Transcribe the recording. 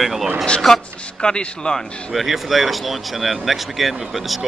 Launch. Yes. Scottish launch. We're here for the Irish launch, and then next weekend we've got the